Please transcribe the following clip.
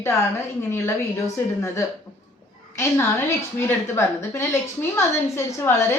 ാണ് ഇങ്ങനെയുള്ള വീഡിയോസ് ഇടുന്നത് എന്നാണ് ലക്ഷ്മിയുടെ അടുത്ത് പറഞ്ഞത്. പിന്നെ ലക്ഷ്മിയും അതനുസരിച്ച് വളരെ